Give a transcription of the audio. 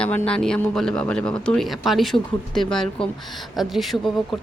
আমার নানি আম্মু বলে, বাবারে বাবা, তুমি পারিসও ঘুরতে বা এরকম দৃশ্য উপভোগ করতে।